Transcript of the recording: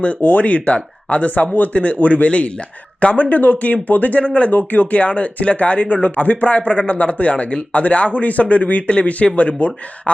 ഓരിയിട്ടാൽ അത് സമൂഹത്തിന് ഒരു വിലയില്ല. കമന്റ് നോക്കിയും പൊതുജനങ്ങളെ നോക്കിയൊക്കെയാണ് ചില കാര്യങ്ങളിലും അഭിപ്രായ പ്രകടനം നടത്തുകയാണെങ്കിൽ അത് രാഹുൽ ഈശ്വറിന്റെ ഒരു വീട്ടിലെ വിഷയം വരുമ്പോൾ